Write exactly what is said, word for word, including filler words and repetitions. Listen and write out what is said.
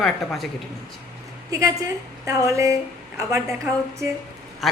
একটা পাঁচে কেটে নিয়েছি। ঠিক আছে, তাহলে আবার দেখা হচ্ছে।